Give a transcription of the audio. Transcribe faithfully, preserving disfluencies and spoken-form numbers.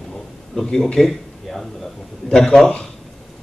Ok, ok. D'accord.